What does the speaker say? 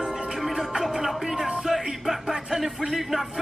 Give me the drop and I'll be there 30. Back by 10 if we leave now.